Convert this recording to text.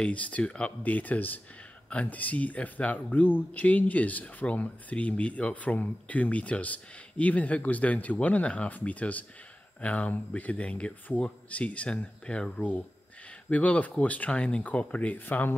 To update us and to see if that rule changes from 2 meters. Even if it goes down to 1.5 meters, we could then get 4 seats in per row. We will of course try and incorporate family.